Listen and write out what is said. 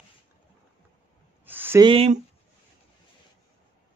Same.